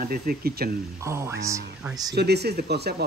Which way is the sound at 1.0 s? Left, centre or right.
Centre.